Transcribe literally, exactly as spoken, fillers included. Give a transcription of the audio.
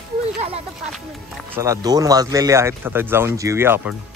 फुल झाला आता पाच मिनिटात. चला, दोन वाजलेले आहेत, आता जाऊन जेवूया आपण.